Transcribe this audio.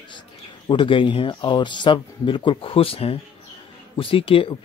उठ गई हैं और सब बिल्कुल खुश हैं। उसी के।